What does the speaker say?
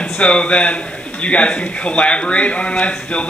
So then you guys can collaborate on a nice dildo.